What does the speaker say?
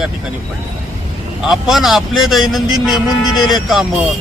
या ठिकाणी पडलेला आहे. आपण आपले दैनंदिन नेमून दिलेले कामं.